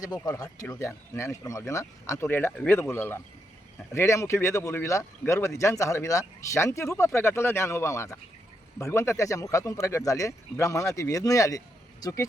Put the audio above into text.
बोकावर हात ठेवलो त्या ज्ञानेश्वर माऊलींना आणि तो रेड्या वेद बोलवला. रेड्यामुखी वेद बोलविला, गर्व द्विजांचा हरविला, शांतिरूप प्रगटला ज्ञानोबा माझा. भगवंत त्याच्या मुखातून प्रगट झाले, ब्राह्मणाला ते वेद नाही आले. चुकीचे.